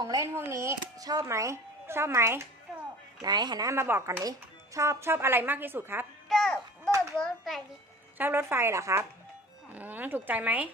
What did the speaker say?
ของเล่นพวกนี้ชอบไหม ชอบไหม ไหนหันหน้ามาบอกก่อนนี้ชอบอะไรมากที่สุดครับ ชอบรถไฟเหรอครับ ถูกใจไหม?